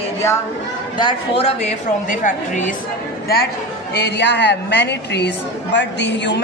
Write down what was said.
Area that far away from the factories, that area have many trees, but the human.